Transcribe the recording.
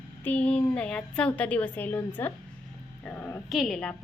तीन नाही, आज चौथा दिवस आहे लोणचं केलेलं आपण.